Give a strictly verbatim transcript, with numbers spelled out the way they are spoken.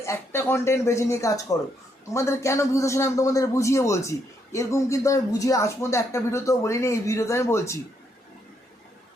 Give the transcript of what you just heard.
একটা কন্টেন্ট বেছে নিয়ে কাজ করো। তোমাদের কেন ভিউজ আসে না আমি তোমাদের বুঝিয়ে বলছি। এরকম কিন্তু আমি বুঝিয়ে আজ পর্যন্ত একটা ভিডিওতেও বলিনি, এই ভিডিওতে আমি বলছি।